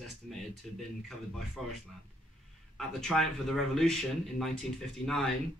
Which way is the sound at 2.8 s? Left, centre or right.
Centre.